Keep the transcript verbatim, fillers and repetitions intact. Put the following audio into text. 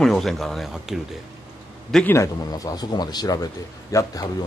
も要せんからね、はっきり言うて。できないと思います。あそこまで調べてやってはるよう。